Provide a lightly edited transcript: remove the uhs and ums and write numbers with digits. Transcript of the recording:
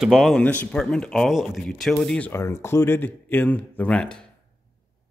Of all, in this apartment, all of the utilities are included in the rent.